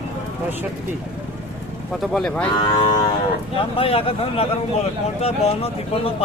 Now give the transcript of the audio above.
65। কত বলে ভাই? দাম ভাই এক ধরনের নাকারকম বলে, 50, 52, 53।